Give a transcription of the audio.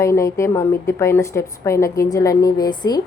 పైన అయితే మా మిద్ది పైన స్టెప్స్ పైన గింజలన్నీ వేసి.